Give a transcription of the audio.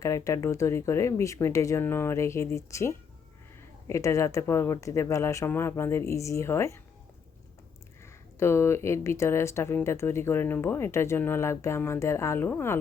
একটা ডো তৈরি করে 20 মিনিটের জন্য রেখে দিচ্ছি, এটা যাতে পরবর্তীতে বেলার সময় আপনাদের ইজি হয়। তো এর ভিতরে স্টাফিংটা তৈরি করে নেব। এটার জন্য লাগবে আমাদের আলু।